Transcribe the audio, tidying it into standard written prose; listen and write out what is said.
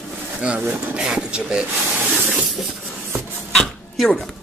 I'm gonna rip the package a bit. Here we go.